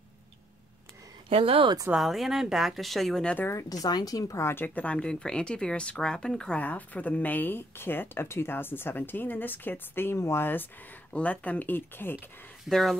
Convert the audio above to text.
Hello, it's Lolly, and I'm back to show you another design team project that I'm doing for Auntie Vera Scrap and Craft for the May kit of 2017. And this kit's theme was Let Them Eat Cake. There are a